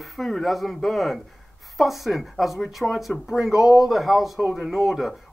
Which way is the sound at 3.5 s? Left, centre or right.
Left.